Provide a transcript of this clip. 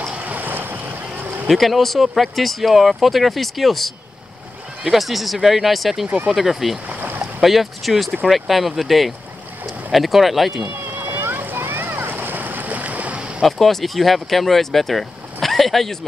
You can also practice your photography skills because this is a very nice setting for photography. But you have to choose the correct time of the day and the correct lighting. Of course, if you have a camera, it's better. I use my